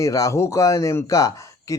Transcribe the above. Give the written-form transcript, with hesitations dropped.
राहू काळ नेमका.